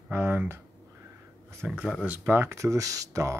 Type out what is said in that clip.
And I think that is back to the stock.